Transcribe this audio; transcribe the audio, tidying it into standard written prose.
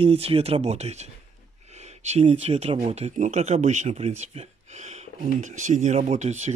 Синий цвет работает. Синий цвет работает. Ну, как обычно, в принципе. Он синий работает всегда.